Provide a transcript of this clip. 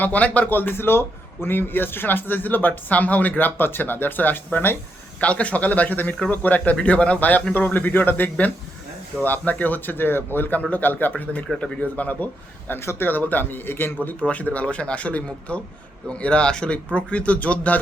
আমাকে অনেকবার কল দিছিল, উনি স্টেশন আসতে চাইছিল, বাট সামহাও উনি গ্রাব পাচ্ছে না, that's why আসতে পারে নাই। কালকে সকালে ভাইয়ের সাথে মিট করবো, করে একটা ভিডিও বানাবো। ভাই, আপনি প্রবাবলি ভিডিওটা দেখবেন, তো আপনাকে হচ্ছে যে welcome রইলো। কালকে আপনার সাথে মিট করে একটা ভিডিও বানাবো। অ্যান্ড সত্যি কথা বলতে আমি এগেইন বলি, প্রবাসীদের ভালোবাসা আমি আসলেই মুগ্ধ এবং এরা আসলেই প্রকৃত যোদ্ধা।